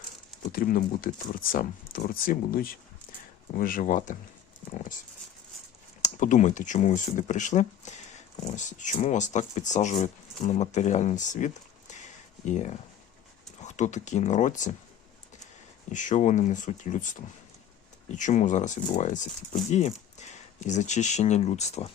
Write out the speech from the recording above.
Потрібно бути творцем. Творці будуть виживати. Ось. Подумайте, чому ви сюди прийшли. Ось. І чому вас так підсаджують на матеріальний світ. І хто такі інородці, і що вони несуть людству. І чому зараз відбуваються ці події і зачищення людства.